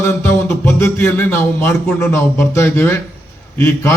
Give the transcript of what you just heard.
ಒಂದು ಪದ್ಧತಿಯಲ್ಲಿ ನಾವು ಮಾಡಿಕೊಂಡು ನಾವು ಬರ್ತಾ ಇದ್ದೇವೆ. ಈ.